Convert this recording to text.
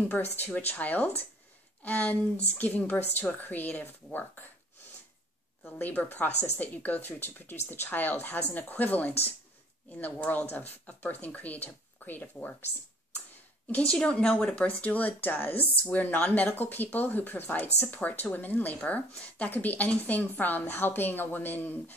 Birth to a child and giving birth to a creative work. The labor process that you go through to produce the child has an equivalent in the world of birthing creative works. In case you don't know what a birth doula does, we're non-medical people who provide support to women in labor. That could be anything from helping a woman